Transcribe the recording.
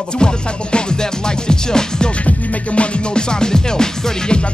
To the type of brothers that like to chill. Yo, strictly making money, no time to ill. 38.